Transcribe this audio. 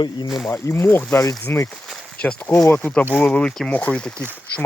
І нема. І мох навіть зник. Частково тут були великі мохові такі шматки.